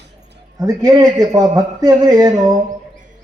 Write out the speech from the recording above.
ಅದಕ್ಕೇನು ಹೇಳ್ತೀಯಪ್ಪ, ಭಕ್ತಿ ಅಂದರೆ ಏನು?